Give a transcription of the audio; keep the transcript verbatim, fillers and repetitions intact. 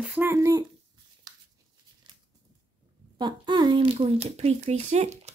Flatten it, but I'm going to pre-crease it.